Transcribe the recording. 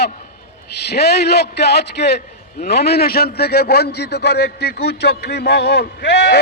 সেই লোককে আজকে নমিনেশন থেকে বঞ্চিত করে একটি কুচক্রী মহল।